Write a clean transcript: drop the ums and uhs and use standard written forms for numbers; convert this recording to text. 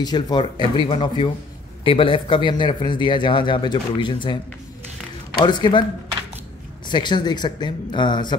For every one of you. Table F का भी हमने रेफरेंस दिया है जहाँ जहाँ पे जो प्रोविजंस हैं। और उसके बाद सेक्शंस देख सकते हैं। सब।